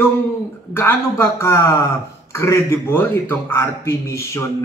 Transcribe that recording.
Yung gaano ba ka credible itong RP mission?